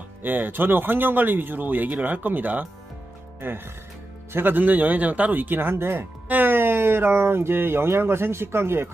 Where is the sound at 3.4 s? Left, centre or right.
Right.